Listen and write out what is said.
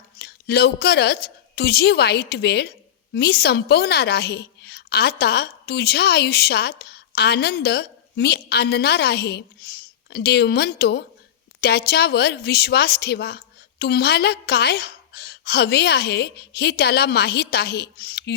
लवकरच तुझी वाईट वेळ मी संपवणार आहे. आता तुझ्या आयुष्यात आनंद मी आणणार आहे. देव म्हणतो, त्याच्यावर विश्वास ठेवा. तुम्हाला काय हवे आहे हे त्याला माहीत आहे.